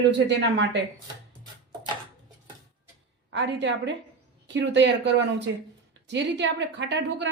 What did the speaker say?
છે તેના માટે આ રીતે આપણે ખીરું તૈયાર કરવાનું છે. જે રીતે આપણે ખાટા ઢોકળા.